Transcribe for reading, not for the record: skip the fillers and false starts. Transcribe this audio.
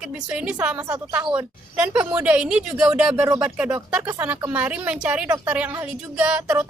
Bisul ini selama 1 tahun. Dan pemuda ini juga udah berobat ke dokter ke sana kemari mencari dokter yang ahli juga, terutama.